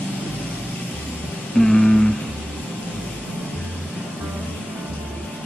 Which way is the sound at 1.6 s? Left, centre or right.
Centre.